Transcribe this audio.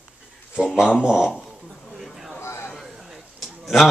from my mama. And I